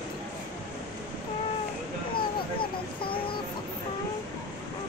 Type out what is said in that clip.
तो ये देखिए, ये सेक्शन।